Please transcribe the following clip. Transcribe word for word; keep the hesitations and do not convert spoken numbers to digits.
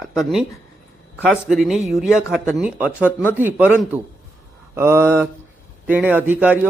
ખાતરની, ખાસ કરીને યુરિયા ખાતરની અછત નથી, પરંતુ અ, તેણે અધિકારીઓ.